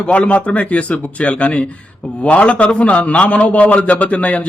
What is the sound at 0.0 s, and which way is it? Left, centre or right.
Speech, left.